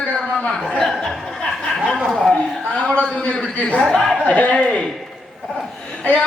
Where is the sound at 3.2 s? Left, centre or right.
Left.